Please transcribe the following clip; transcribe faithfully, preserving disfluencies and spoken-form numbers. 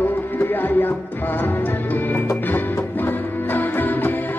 Donde hay amparo.